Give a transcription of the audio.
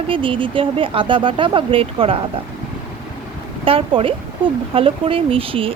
আগে দিয়ে দিতে হবে আদা বাটা বা গ্রেট করা আদা। তারপরে খুব ভালো করে মিশিয়ে।